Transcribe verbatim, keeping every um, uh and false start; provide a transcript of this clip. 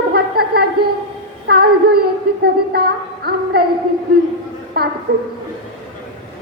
ভট্টাচার্যের কালজয়ী একটি কবিতা আমরা এসেছি পাঠ করছি।